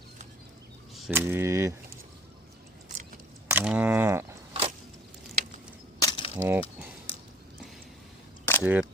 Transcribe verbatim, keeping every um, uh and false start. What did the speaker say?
สี่ ห้า หก เจ็ด